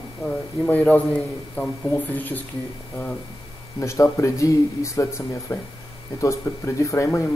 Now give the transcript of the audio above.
Има и разни там полуфизически неща преди и след самия фрейм. И т.е. преди фрейма.